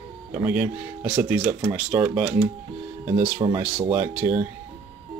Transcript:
Got my game. I set these up for my start button and this for my select here.